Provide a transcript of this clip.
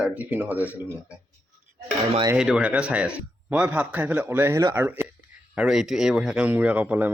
টিফিনো সজাইছে ধুনীয়াকৈ। আৰু মায়ে সেইটো বঢ়িয়াকৈ চাই আছে। মই ভাত খাই পেলাই ওলাই আহিলোঁ আৰু এইটো এই বঢ়িয়াকৈ মূৰে কপালে।